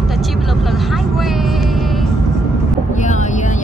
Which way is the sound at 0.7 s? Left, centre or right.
Centre.